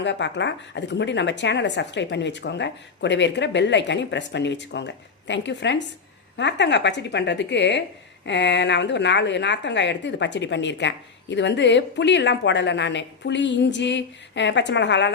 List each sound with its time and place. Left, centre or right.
0.0 s speech: left